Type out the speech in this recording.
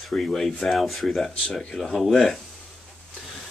Three-way valve through that circular hole there.